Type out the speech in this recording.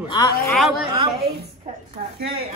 Okay.